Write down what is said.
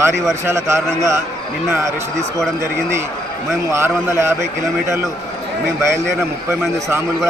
భారీ వర్షాల కారణంగా నిన్న రెస్ట్ తీసుకోవడం జరిగింది. మేము 650 కిలోమీటర్లు మేము బయలుదేరిన 30 మంది స్వాములు కూడా.